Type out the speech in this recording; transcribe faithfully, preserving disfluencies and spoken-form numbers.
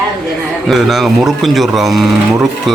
நாங்கள் முறுக்கும் சொல்கிறோம், முறுக்கு.